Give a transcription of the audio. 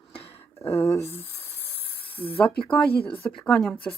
З запіканням це.